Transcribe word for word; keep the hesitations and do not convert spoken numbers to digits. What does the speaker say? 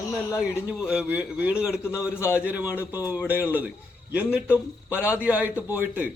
മണ്ണെല്ലാം ഇടിഞ്ഞു വീ- വീണ് കിടക്കുന്ന ഒരു സാഹചര്യമാണ് ഇപ്പോൾ ഇവിടെ ഉള്ളത്. എന്നിട്ടും പരാതിയായിട്ട് പോയിട്ട്.